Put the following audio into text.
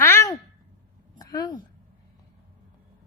Kang. Kang.